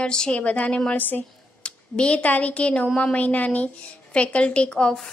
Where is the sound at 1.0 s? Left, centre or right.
Left.